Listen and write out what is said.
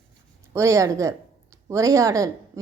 உரையாடுக. உரையாடல்.